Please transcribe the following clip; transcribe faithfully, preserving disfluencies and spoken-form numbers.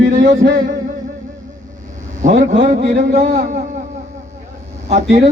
રહ્યો છે. હર ઘર તિરંગા, આ તિરંગા.